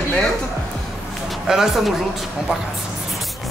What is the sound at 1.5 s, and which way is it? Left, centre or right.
Speech, centre.